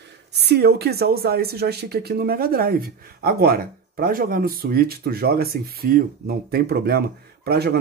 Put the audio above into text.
Se eu quiser usar esse joystick aqui no Mega Drive. Agora, para jogar no Switch, tu joga sem fio, não tem problema. Para jogar